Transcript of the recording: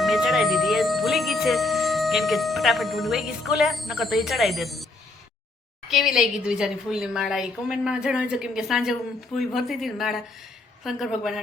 મેં ચડાવી દીધી. એ ભૂલી ગઈ છે, કેમ કે ફટાફટ વહી ગઈ સ્કૂલે, નકર તો એ ચડાવી દે. કેવી લાગી દ્વિજાની ફૂલની માળા એ કોમેન્ટમાં જણાવજો, કેમ કે સાંજે હું ફૂલ ભરતી હતી ને માળા શંકર ભગવાન.